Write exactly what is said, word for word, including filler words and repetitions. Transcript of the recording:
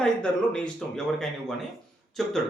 ఇద్దరిలో నీ ఇష్టం, ఎవరికైనా ఇవ్వు అని చెప్తాడు.